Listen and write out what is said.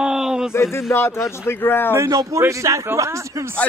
They did not touch the ground. No, Porter sacrificed himself.